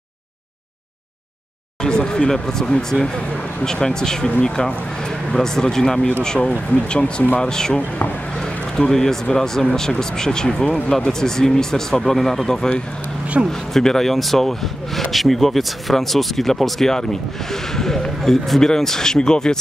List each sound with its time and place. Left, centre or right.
1.8 s a man's voice: centre